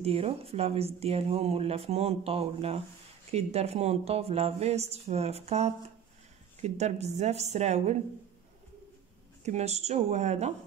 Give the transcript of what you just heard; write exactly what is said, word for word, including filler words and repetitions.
يديروه في la veste ديالهم ولا في manteau، ولا كيدار في manteau، في la veste، في, في cape، كيدار بزاف السراول. كما شفتوا هو هذا.